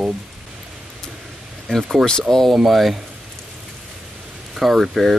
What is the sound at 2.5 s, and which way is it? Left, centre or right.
Speech, centre.